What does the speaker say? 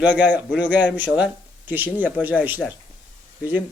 Buluğa ermiş olan kişinin yapacağı işler. Bizim